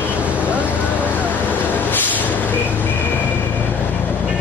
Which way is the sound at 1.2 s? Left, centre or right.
Left.